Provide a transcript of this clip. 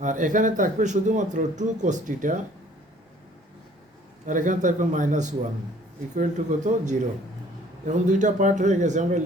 আর এখানে থাকবে শুধুমাত্র টু কস থিটা, আর এখানে থাকবে minus one equal to কত? জিরো। এখন দুইটা পার্ট হয়ে গেছে। আমরা।